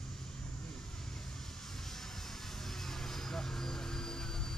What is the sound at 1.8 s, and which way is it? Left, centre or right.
Vehicle, centre.